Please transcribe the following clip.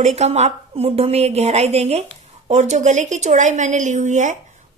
थोड़ी कम आप मुड्ढों में ये गहराई देंगे। और जो गले की चौड़ाई मैंने ली हुई है।